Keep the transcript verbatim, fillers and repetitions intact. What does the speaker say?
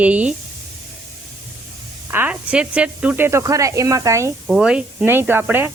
એ આ સેજ સેજ તૂટે તો ખરા, એમાં કાંઈ હોય નહીં. તો આપણે.